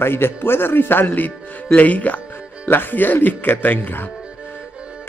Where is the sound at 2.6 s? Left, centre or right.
Left.